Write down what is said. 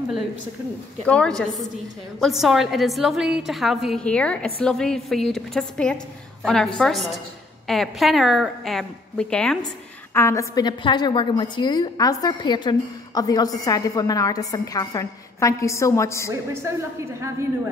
Envelopes, I couldn't get Gorgeous. Little details. Well, Sorrel, it is lovely to have you here. It's lovely for you to participate on our first plein air weekend. And it's been a pleasure working with you as their patron of the Ulster Society of Women Artists and Catherine. Thank you so much. We're so lucky to have you, Noelle.